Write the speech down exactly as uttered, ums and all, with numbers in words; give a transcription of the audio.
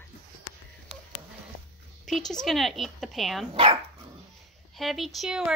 Peach is gonna eat the pan. Heavy chewer.